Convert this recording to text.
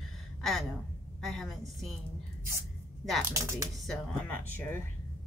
I don't know. I haven't seen that movie, so I'm not sure.